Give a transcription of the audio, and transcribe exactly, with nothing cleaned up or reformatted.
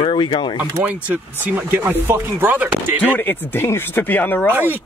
Where are we going? I'm going to see my, get my fucking brother, David. Dude, it's dangerous to be on the road. I